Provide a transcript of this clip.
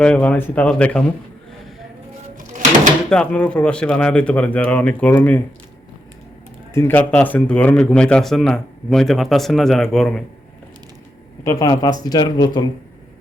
বানাইছি তাও দেখামু। এটা আপনারাও প্রবাসী বানায় লইতে পারেন, যারা অনেক গরমে দিন কাটতে আছেন, গরমে ঘুমাইতে আসছেন না, ঘুমাইতে পারতেছেন না যারা গরমে। এটা 5 লিটার বোতল।